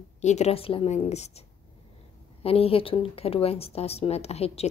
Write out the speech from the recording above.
ይድረስ ለመንግስት። እኔ እህቱን ከዱባይ ስታስመጣ ሄጄ።